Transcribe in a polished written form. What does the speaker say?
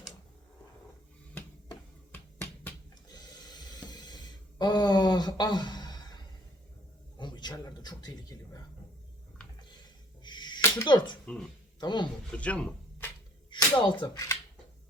Ah ah. Ama içerilerde çok tehlikeli be. Şu 4. Tamam mı? Kıracak mı? Şu da 6.